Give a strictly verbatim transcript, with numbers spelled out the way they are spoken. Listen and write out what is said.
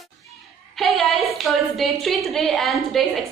Hey guys, so it's day three today and today's